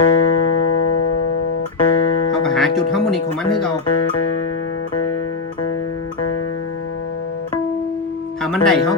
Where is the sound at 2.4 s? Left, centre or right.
Centre.